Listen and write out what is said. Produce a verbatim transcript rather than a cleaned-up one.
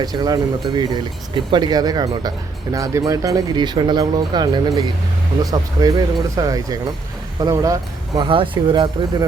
കാഴ്ചകളാണ് ഇന്നത്തെ വീഡിയോയിൽ. സ്കിപ്പ് അടിക്കാതെ കാണൂട്ടോ. പിന്നെ ആദ്യമായിട്ടാണ് ഗിരീഷ് വെണ്ണല വ്ളോഗ് കാണുന്നുണ്ടെങ്കിൽ ഒന്ന് സബ്സ്ക്രൈബ് ചെയ്തും കൂടി സഹായിച്ചേക്കണം. അപ്പോൾ നമ്മുടെ മഹാശിവരാത്രി ദിന.